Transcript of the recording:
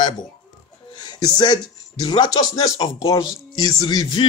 Bible. He said, the righteousness of God is revealed.